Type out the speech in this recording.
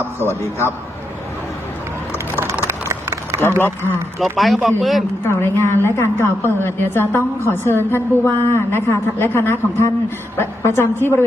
สวัสดีครับ หลบหลบ ค่ะ หลบไปก็บอกปืน นี่คือกล่าวรายงานและการกล่าวเปิด เดี๋ยวจะต้องขอเชิญท่านผู้ว่านะคะ และคณะของท่านประจำที่บริเวณ